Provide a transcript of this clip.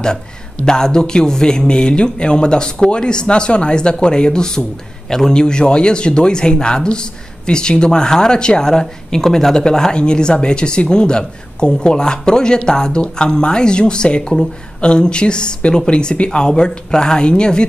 Dado que o vermelho é uma das cores nacionais da Coreia do Sul. Ela uniu joias de dois reinados, vestindo uma rara tiara encomendada pela Rainha Elizabeth II, com um colar projetado há mais de um século antes pelo príncipe Albert para a Rainha.